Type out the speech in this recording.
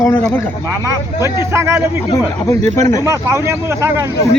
पाहू नका बरं का. मामा, 25 सांगायला मी किंमत. आपण आपण पेपर नाही. तुम्हाला पाहुण्यामुळे सांगायला. तुम्ही.